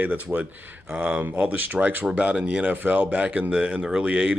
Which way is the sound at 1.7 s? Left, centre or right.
Right.